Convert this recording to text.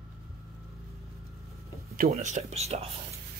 Doing this type of stuff.